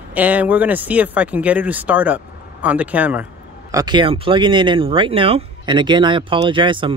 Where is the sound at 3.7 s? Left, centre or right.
Centre.